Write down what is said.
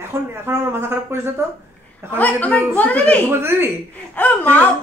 এখন এখন আমার মাথা খারাপ করিস না তো। এখন আমাকে একটু ঘুমাতে দিবি? ঘুমাতে দিবি? মা।